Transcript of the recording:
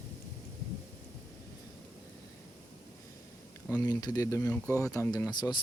Он він туди до мілкого, там де насос.